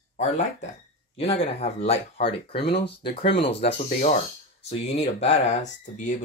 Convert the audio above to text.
are like that. You're not gonna have light-hearted criminals. They're criminals. That's what they are. So you need a badass to be able